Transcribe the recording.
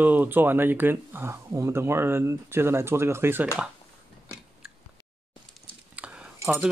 就做完了一根啊，我们等会儿接着来做这个黑色的啊。好，这个。